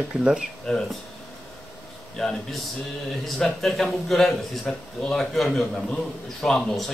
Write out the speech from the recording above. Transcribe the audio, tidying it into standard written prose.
Teşekkürler. Evet. Yani biz hizmet derken bu görevdir. Hizmet olarak görmüyorum ben bunu. Şu anda olsa.